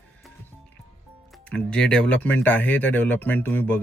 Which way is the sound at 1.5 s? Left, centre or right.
Centre.